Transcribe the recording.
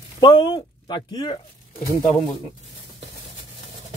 Pão, tá aqui. Eu não tava.